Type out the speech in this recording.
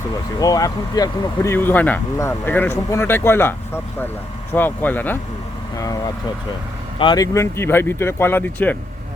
বুঝতে পারছি। ও, এখন কি আর কোনো খড়ি ইউজ হয় না? না না। এখানে সম্পূর্ণটাই কয়লা? সব কয়লা। সব কয়লা না? ও, আচ্ছা আচ্ছা। আর এগুলো কি ভাই ভিতরে কয়লা দিচ্ছেন?